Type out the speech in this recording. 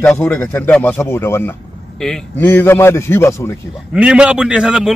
Taso daga can dama saboda wannan. Eh. Ni zama da shi ba so nake ba. Ni ma abin da yasa zan bar.